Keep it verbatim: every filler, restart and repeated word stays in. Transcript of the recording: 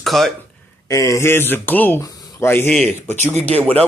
Cut, and here's the glue right here. But you can get whatever.